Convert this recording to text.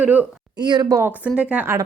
ഈ ഒരു ബോക്സിന്റെ ഒക്കെ.